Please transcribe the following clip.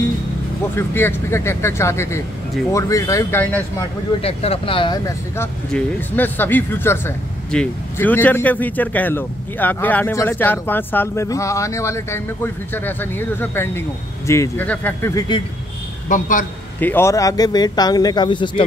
वो 50 HP का tractor चाहते थे, 4 wheel drive Dyna smart में जो ट्रैक्टर अपना आया है मैसी का जी, इसमें सभी फीचर्स हैं जी। फ्यूचर के फीचर कह लो कि आगे आने वाले 4-5 साल में भी, हाँ, आने वाले टाइम में कोई फीचर ऐसा नहीं है जो उसमें पेंडिंग हो जी जी। जैसे factory fitted bumper, ठीक, और आगे वेट टांगने का भी सिस्टम।